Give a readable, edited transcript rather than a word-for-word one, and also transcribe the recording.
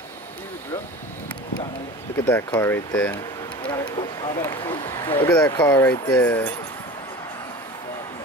Look at that car right there. Look at that car right there.